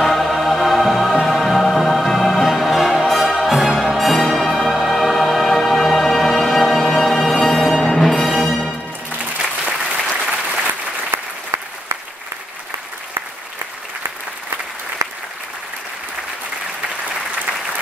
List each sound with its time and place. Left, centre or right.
0.0 s music: centre
9.7 s applause: right
15.0 s applause: right